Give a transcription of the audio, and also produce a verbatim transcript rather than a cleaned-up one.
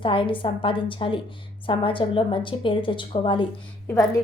స్థాయిని సంపాదించాలి, సమాజంలో మంచి పేరు తెచ్చుకోవాలి. ఇవన్నీ.